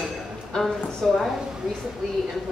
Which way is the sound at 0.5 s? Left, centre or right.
Left.